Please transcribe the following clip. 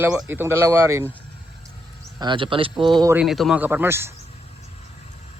Itong dalawa rin, Japanese po rin ito, mga ka-farmers.